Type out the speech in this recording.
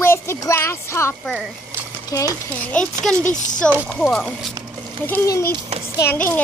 With the grasshopper. Okay. It's gonna be so cool. I think I'm gonna be standing.